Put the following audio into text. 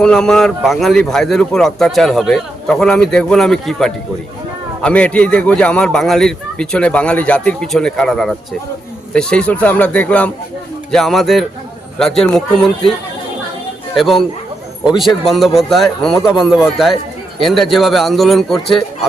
যখন আমার বাঙালি ভাইদের উপর অত্যাচার হবে তখন আমি দেখব না আমি কী পার্টি করি, আমি এটাই দেখব যে আমার বাঙালির পিছনে, বাঙালি জাতির পিছনে কারা দাঁড়াচ্ছে। তো সেই সূত্রে আমরা দেখলাম যে আমাদের রাজ্যের মুখ্যমন্ত্রী এবং অভিষেক বন্দ্যোপাধ্যায়, মমতা বন্দ্যোপাধ্যায় এনরা যেভাবে আন্দোলন করছে।